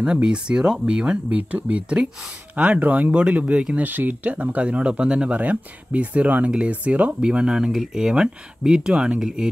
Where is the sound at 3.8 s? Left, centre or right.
Right.